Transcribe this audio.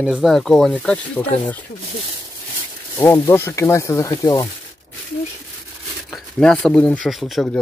Не знаю, какого они качества, конечно. Вон, дошики Настя захотела. Мясо будем шашлычок делать.